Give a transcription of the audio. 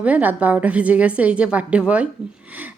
রাত 12টা বেজে গেছে। এই যে বার্থডে বয়।